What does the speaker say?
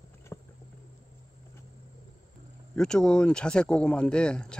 이쪽은 자색 고구마인데.